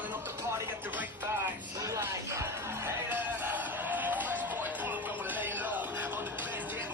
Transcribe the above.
Up the party, got the right vibes. Like, hey there. Fresh boy, pull up and we lay low. On the best, get.